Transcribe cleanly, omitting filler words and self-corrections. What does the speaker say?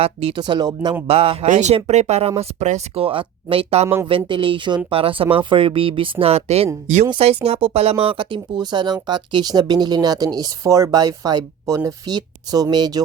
dito sa loob ng bahay. And syempre para mas presko at may tamang ventilation para sa mga fur babies natin. Yung size nga po pala, mga katimpusa, ng cat cage na binili natin is 4 by 5 po na feet. So medyo